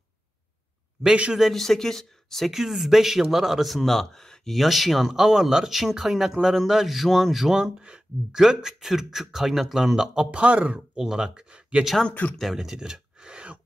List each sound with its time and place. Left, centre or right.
1.0 s speech: centre
1.4 s speech: centre
2.5 s a man's voice: centre
4.6 s a man's voice: centre
7.5 s speech: centre
10.3 s speech: right
11.0 s speech: centre
12.1 s speech: left
12.5 s a sound: centre